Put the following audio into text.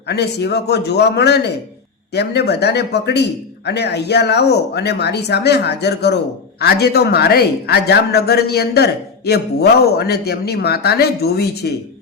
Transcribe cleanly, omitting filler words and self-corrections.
અને સેવકો જોવા મળે ને તેમને બધાને પકડી અને અહીંયા લાવો અને મારી સામે હાજર કરો. આજે તો મારે આ જામનગરની અંદર એ ભુવાઓ અને તેમની માતાને જોવી છે.